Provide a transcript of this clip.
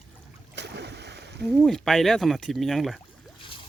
อุ้ย ไปแล้ว ทำไมถิ่มยังล่ะ